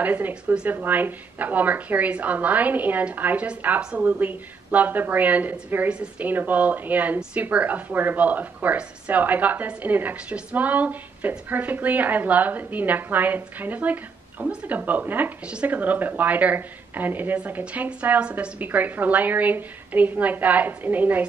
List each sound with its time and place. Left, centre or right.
0.0 s speech: right